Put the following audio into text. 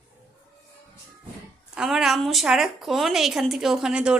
আমার আম্মু সারাক্ষণ এইখান থেকে ওখানে দৌড়।